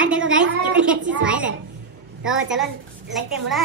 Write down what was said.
देखो गाइस कितनी अच्छी स्माइल है। तो चलो लगते मुड़ा।